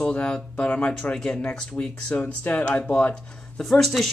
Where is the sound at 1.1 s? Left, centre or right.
Centre; by 3.1 s left.